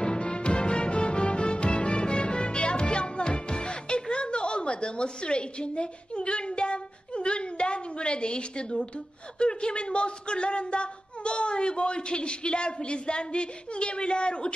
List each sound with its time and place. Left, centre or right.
0.0 s music: left
9.4 s speech: left